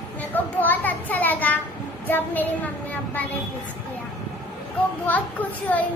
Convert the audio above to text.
मेरे को बहुत अच्छा लगा जब मेरी मम्मी अब्बा ने गिफ्ट किया। मेरे को बहुत खुशी हुई।